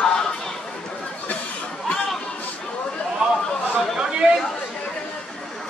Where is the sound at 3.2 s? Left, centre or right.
Right.